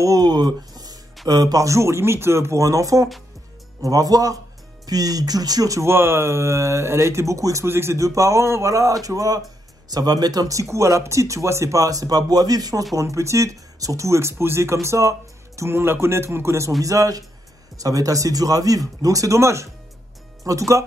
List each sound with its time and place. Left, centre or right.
0.0 s a sound: right
1.2 s speech: right
5.9 s speech: right
7.6 s speech: right
12.9 s speech: right
15.7 s speech: right
16.8 s speech: right